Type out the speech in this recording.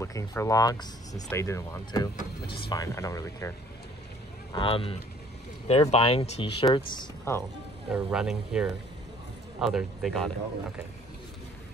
Looking for logs since they didn't want to, which is fine. I don't really care. They're buying t-shirts. Oh, they're running here. Oh, they got it. Okay.